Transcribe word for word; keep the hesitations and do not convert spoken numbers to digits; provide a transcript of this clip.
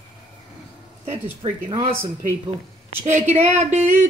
That is freaking awesome, people. Check it out, dude.